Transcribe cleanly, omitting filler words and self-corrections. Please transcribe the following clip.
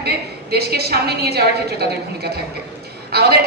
দেশকে সামনে নিয়ে যাওয়ার ক্ষেত্রে তাদের ভূমিকা থাকবে। আমাদের।